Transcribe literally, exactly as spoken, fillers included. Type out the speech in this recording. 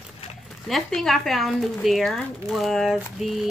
Next thing I found new there was the